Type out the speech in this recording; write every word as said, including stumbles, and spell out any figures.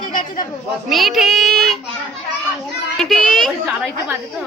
Mithi, Mithi.